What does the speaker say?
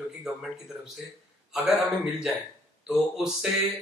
जो कि गवर्नमेंट की तरफ से अगर हमें मिल जाए तो उससे।